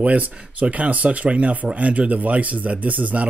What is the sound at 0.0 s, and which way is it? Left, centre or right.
Speech, right.